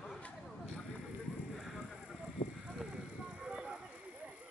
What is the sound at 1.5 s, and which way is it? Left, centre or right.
Clip-clop, centre.